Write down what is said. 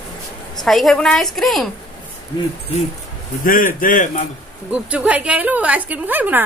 ସାଇ ଖାଇବୁ ନା ଆଇସ୍କ୍ରିମ୍? ଦେ ଦେ। ଗୁପଚୁପ ଖାଇକି ଆଇଲୁ, ଆଇସ୍କ୍ରିମ୍ ଖାଇବୁ ନା?